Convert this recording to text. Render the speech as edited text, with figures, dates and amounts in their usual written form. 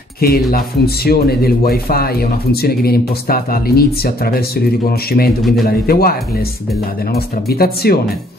Che la funzione del wifi è una funzione che viene impostata all'inizio attraverso il riconoscimento quindi della rete wireless della nostra abitazione.